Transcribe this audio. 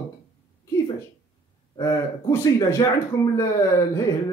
كيفاش؟ كوسيلة جا عندكم لهيه.